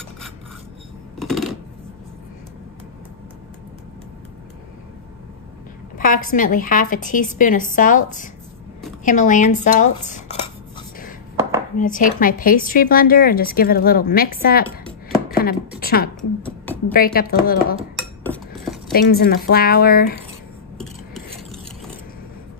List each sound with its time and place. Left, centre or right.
1.2 s coin: centre
5.9 s a woman's voice: centre
11.7 s a woman's voice: centre
15.3 s a sound: left
16.2 s a sound: centre
16.9 s a woman's voice: left
17.9 s cutlery: centre
18.9 s a woman's voice: left
20.7 s a sound: centre